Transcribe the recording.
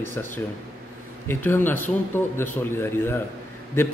Esto es un asunto de solidaridad, de